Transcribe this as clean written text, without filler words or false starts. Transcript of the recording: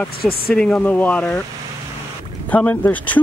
It's just sitting on the water. Coming, there's two